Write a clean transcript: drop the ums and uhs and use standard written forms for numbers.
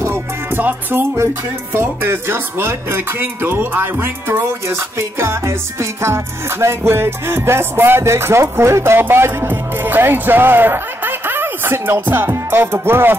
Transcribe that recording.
Talk to a folk is just what the king do. I ring through your speaker and speak her language. That's why they joke with all my danger. Sitting on top of the world.